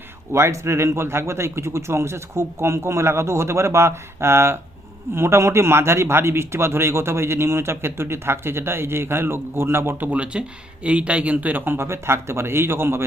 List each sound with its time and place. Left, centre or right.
0.3 s a man's voice: right
10.1 s speech: right